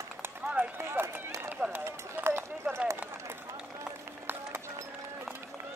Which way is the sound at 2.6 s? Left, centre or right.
Right.